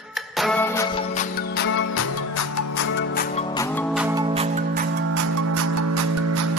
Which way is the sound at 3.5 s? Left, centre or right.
Centre.